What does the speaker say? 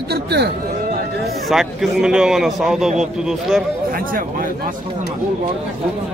Turibdi. 8 million mana savdo bo'pti, do'stlar. Qancha? Man sotaman.